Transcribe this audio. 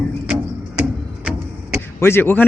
ওই যে ওখানে।